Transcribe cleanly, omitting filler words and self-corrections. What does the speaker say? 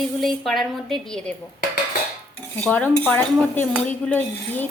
এগুলো এই কড়ার মধ্যে দিয়ে দেব। গরম কড়ার মধ্যে মুড়িগুলো দিয়ে।